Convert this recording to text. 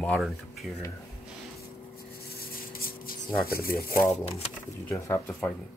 Modern computer, it's not going to be a problem, but you just have to find